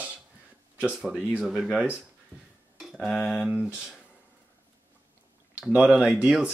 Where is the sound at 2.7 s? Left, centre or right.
Centre.